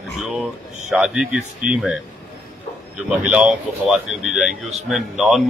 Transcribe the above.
जो शादी की स्कीम है जो महिलाओं को, ख़वातीन दी जाएंगी, उसमें नॉन।